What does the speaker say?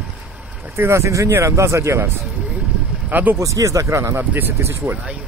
Так ты нас инженером, да, заделался? А допуск есть до крана на 10 тысяч вольт?